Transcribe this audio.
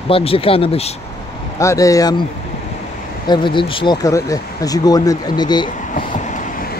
Bags of cannabis at the evidence locker as you go in the gate.